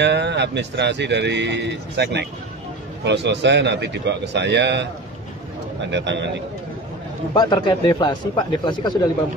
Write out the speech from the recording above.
Administrasi dari Seknek. Kalau selesai nanti dibawa ke saya, tanda tangani. Pak, terkait deflasi, Pak, deflasi kan sudah